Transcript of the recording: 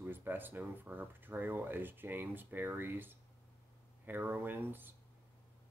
Who is best known for her portrayal as James Barrie's heroines.